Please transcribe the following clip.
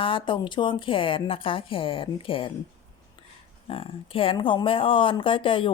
ตรงช่วงแขนนะคะ แขนของแม่ออนก็จะอยู่